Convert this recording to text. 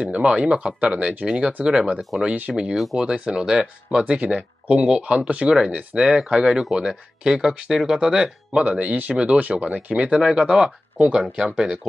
で、まあ今買ったらね、12月ぐらいまでこの eSIM 有効ですので、まあぜひね、今後半年ぐらいにですね、海外旅行をね、計画している方で、まだね、eSIM どうしようかね、決めてない方は、今回のキャンペーンで。